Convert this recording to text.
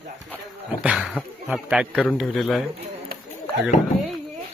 आता हा पॅक करून ठेवलेला आहे सगळं.